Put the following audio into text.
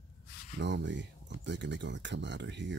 Normally, I'm thinking they're going to come out of here.